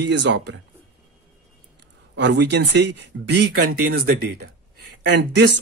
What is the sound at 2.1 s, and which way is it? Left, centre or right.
Speech, right.